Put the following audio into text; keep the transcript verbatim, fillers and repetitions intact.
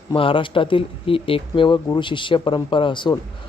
महाराष्ट्रातील ही एकमेव गुरुशिष्य परंपरा असून.